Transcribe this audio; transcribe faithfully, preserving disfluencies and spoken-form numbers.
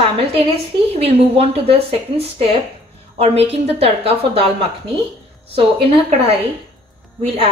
Simultaneously, we'll move on to the second step, or making the tadka for dal makhani. So in a kadhai, we'll add